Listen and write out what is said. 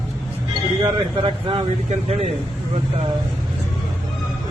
ಕುರಿಗಾರರ ಹಿತರಕ್ಷಣಾ ವೇದಿಕೆ ಅಂತ ಹೇಳಿ ಇವತ್ತು.